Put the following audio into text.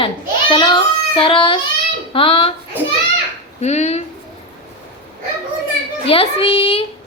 ચલો, સરસ. હા, યશવી.